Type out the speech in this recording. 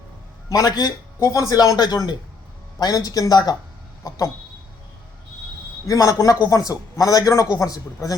మనకి కూపన్స్ ఇలా ఉంటాయి చూడండి, పైనుంచి కిందాకా మొత్తం. ఇవి మనకున్న కూపన్స్, మన దగ్గర ఉన్న కూపన్స్ ఇప్పుడు ప్రజెంట్.